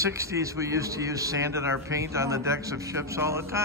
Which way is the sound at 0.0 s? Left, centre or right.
Centre.